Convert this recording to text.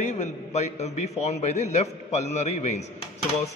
Will be formed by the left pulmonary veins. So